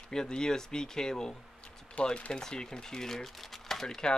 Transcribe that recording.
We have the USB cable to plug into your computer for the